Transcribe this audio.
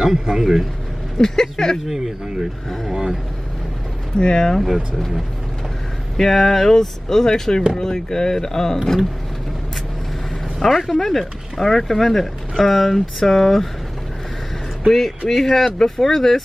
I'm hungry. This movie's making me hungry. I don't know why. Yeah. But yeah, it was actually really good. I recommend it. So we had before this.